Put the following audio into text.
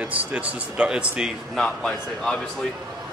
It's the not light state, obviously.